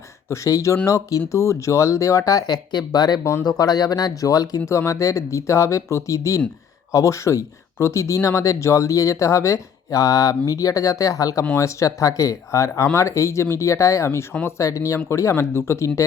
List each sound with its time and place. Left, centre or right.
0.3 s speech: left
2.5 s speech: left
3.4 s speech: left
4.6 s speech: left